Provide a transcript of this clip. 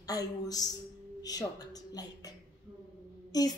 I was shocked. Like, is